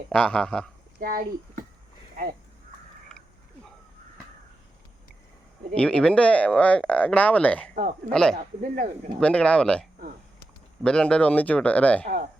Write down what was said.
ആ ഹാ ഹാ. ചാടി. ഇവന്റെ കിടാവല്ലേ? അല്ലേ? ഇതിന്റെ. ഇവന്റെ കിടാവല്ലേ? ആ. ഇവർ രണ്ടുപേരും ഒന്നിച്ച് വിട്ട് അല്ലേ? ആ.